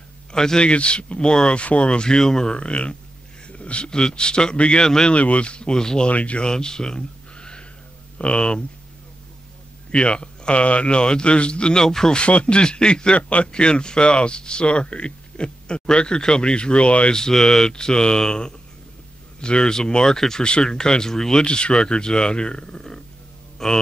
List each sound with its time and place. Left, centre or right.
0.3 s speech: centre
2.5 s speech: left
3.4 s a sound: left
3.9 s speech: left
5.1 s speech: left
6.0 s speech: left
6.5 s a sound: centre
8.2 s speech: left
9.8 s speech: left
11.8 s speech: centre
12.2 s speech: left
13.2 s speech: left
13.5 s speech: left
17.2 s speech: centre